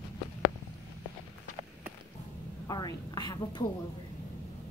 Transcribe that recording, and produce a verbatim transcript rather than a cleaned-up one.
Alright, I have a pullover.